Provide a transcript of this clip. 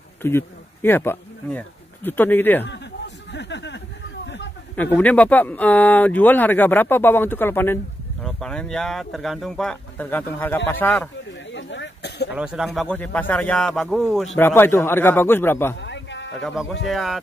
7, iya Pak. Iya. 7 ton gitu ya. Nah, kemudian Bapak jual harga berapa bawang itu kalau panen? Kalau panen ya tergantung Pak, tergantung harga pasar. Kalau sedang bagus di pasar ya bagus. Berapa itu? Harga bagus berapa? Harga bagus ya.